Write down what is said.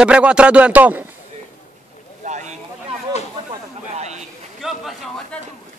Sempre 4-2 Antò.